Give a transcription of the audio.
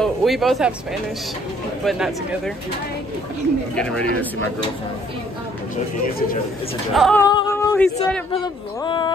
We both have Spanish, but not together. I'm getting ready to see my girlfriend. I'm joking. It's a joke. It's a joke. Oh, he said it for the vlog.